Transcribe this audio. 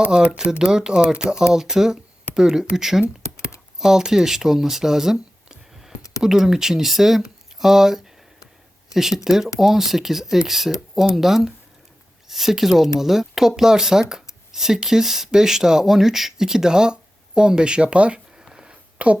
Artı 4 artı 6 bölü 3'ün 6'ya eşit olması lazım. Bu durum için ise A eşittir 18 eksi 10'dan 8 olmalı. Toplarsak 8, 5 daha 13, 2 daha 15 yapar.